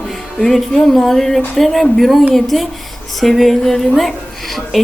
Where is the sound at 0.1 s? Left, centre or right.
Centre.